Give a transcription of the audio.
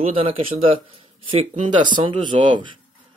Na questão da fecundação dos ovos.